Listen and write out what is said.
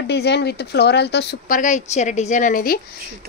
Design with ఫ్లోరల్తో సూపర్గా ఇచ్చారు design అనేది.